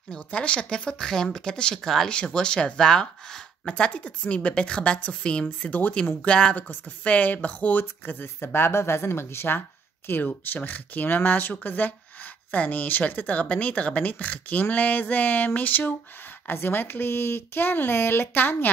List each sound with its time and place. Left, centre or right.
0.1 s a woman's voice: left
6.2 s a woman's voice: centre
7.1 s speech: left
7.8 s speech: left
10.2 s speech: left